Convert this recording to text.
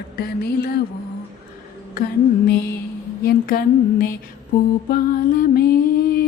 நிலவோ கண்ணே என் கண்ணே பூபாலமே.